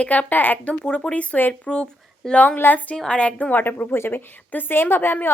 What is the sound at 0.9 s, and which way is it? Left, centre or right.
Speech, centre.